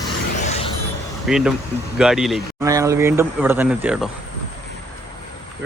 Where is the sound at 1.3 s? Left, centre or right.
Centre.